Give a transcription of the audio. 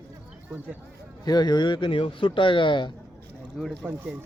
कोणत्या? हे हे एक आणि हे सुट्टा आहे का? जोड 45.